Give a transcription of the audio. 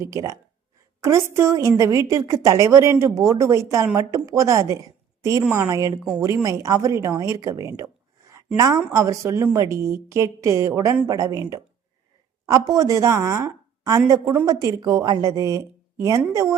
இருக்கிறார். கிறிஸ்து இந்த வீட்டிற்கு தலைவர் என்று போர்டு வைத்தால் மட்டும் போதாது. தீர்மானம் எடுக்கும் உரிமை அவரிடம் இருக்க வேண்டும். நாம் அவர் சொல்லும்படி கேட்டு உடன்பட வேண்டும். அப்போதுதான் அந்த குடும்பத்திற்கோ அல்லது எந்த ஒரு